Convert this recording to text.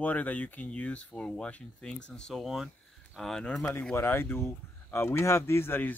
Water that you can use for washing things and so on. Normally what I do, we have this that is